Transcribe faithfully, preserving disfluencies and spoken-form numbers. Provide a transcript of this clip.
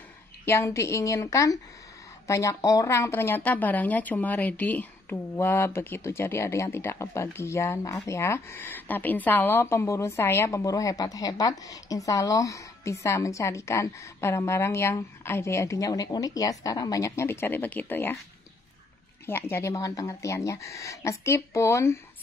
Yang diinginkan banyak orang, ternyata barangnya cuma ready dua begitu. Jadi ada yang tidak kebagian, maaf ya. Tapi insya Allah pemburu saya, pemburu hebat-hebat, insya Allah bisa mencarikan barang-barang yang I D-I D-nya unik-unik ya. Sekarang banyaknya dicari begitu ya. Ya, jadi mohon pengertiannya. Meskipun